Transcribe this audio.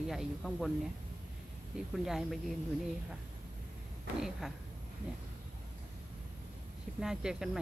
หญ่ๆอยู่ข้างบนเนี่ย ที่คุณยายมายืนอยู่นี่ค่ะ นี่ค่ะ เนี่ย คลิปหน้าเจอกันใหม่